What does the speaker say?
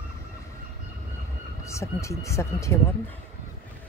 1771.